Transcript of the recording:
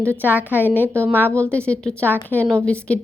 কিন্তু চা খাইনি। তো মা বলতেছে একটু চা খেয়ে নাও, বিস্কিট।